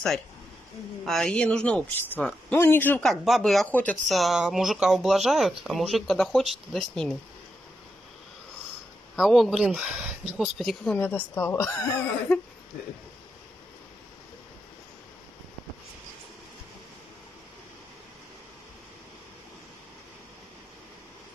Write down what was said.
Царь. А ей нужно общество. Ну, у них же как, бабы охотятся, мужика ублажают, а мужик когда хочет, тогда с ними. А он, блин, говорит, господи, как она меня достала.